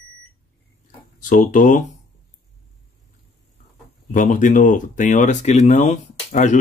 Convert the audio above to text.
Soltou. Vamos de novo. Tem horas que ele não ajusta.